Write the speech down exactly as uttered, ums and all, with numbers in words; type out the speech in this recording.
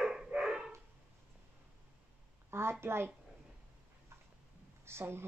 I had like same.